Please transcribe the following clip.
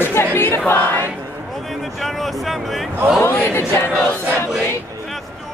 Can be defined only in the General Assembly. Only in the General Assembly. It has to do